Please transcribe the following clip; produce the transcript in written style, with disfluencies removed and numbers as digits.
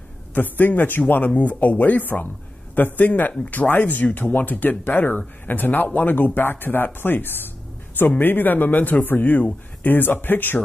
The thing that you want to move away from, the thing that drives you to want to get better and to not want to go back to that place. So maybe that memento for you is a picture.